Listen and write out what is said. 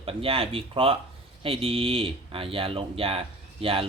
ปัญญาวิเคราะห์ให้ดีอย่าหลงอย่า